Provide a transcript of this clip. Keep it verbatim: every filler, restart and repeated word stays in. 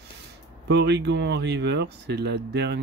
Porygon en river, c'est la dernière.